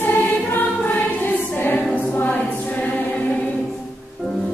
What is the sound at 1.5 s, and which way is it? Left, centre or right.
Choir, left.